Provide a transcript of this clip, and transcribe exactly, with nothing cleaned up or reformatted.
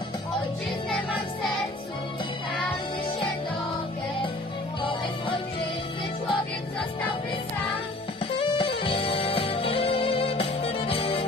Ojczyznę mam w sercu, każdy się dowie, bo bez ojczyzny człowiek zostałby sam.